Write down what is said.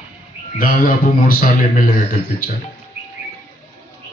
దాదాపు 3 సార్లు ఎమ్మెల్యేగా గెలిపించారు.